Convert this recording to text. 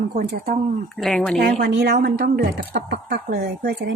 มันควรจะต้อง แรงกว่านี้ แรงกว่านี้แล้วมันต้องเดือดแบบปักปักปักเลย เพื่อจะได้